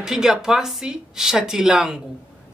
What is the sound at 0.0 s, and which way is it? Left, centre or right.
A woman's voice, centre.